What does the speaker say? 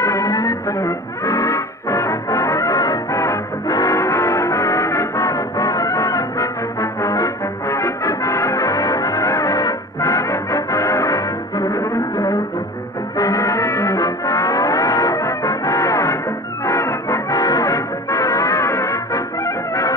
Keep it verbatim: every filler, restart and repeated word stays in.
(no speech)